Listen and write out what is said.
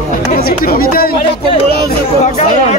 Suti ku bitengi.